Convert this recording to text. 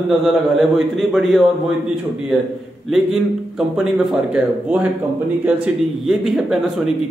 अंदाज़ा लगा ले, वो इतनी बड़ी है और वो इतनी छोटी है, लेकिन कंपनी में फ़र्क है। वो है कंपनी की LCD, ये भी है पैनासोनिक की।